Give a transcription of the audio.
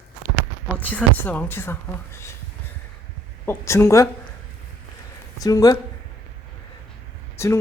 치사, 치사, 왕치사. 주는 거야? 주는 거야? 주는.